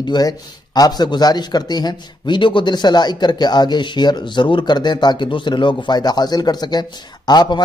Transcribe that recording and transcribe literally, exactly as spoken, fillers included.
Video है। आपसे गुजारिश करते हैं वीडियो को दिल से लाइक करके आगे शेयर ज़रूर कर दें ताकि दूसरे लोग फ़ायदा हासिल कर सकें। आप हमारे।